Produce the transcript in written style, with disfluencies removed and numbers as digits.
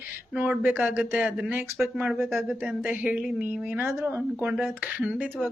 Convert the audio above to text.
ನೋಡಬೇಕಾಗುತ್ತೆ, ಅದನ್ನೇ ಎಕ್ಸ್ಪೆಕ್ಟ್ ಮಾಡಬೇಕಾಗುತ್ತೆ ಅಂತ ಹೇಳಿ ನೀವೇನಾದರೂ ಅಂದ್ಕೊಂಡ್ರೆ ಅದು ಖಂಡಿತವಾಗಿ.